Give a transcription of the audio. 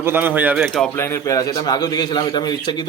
দামে হয়ে যাবে। একটা অফলাইনের পেয়ার আছে, এটা আমি আগেও দেখেছিলাম, এটা আমি ইচ্ছাকৃত।